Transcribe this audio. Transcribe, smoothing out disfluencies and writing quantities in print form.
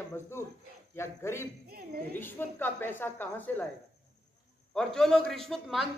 मजदूर या गरीब रिश्वत का पैसा कहां से लाएगा? और जो लोग रिश्वत मांगते।